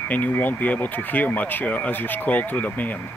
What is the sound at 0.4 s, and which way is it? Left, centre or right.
Speech, left.